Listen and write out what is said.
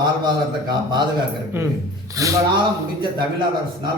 வாழ்வாதாரத்தை பாதுகாக்கிறதுக்கு உங்களால் முடிஞ்ச தமிழ்நாடு அரசுனால்.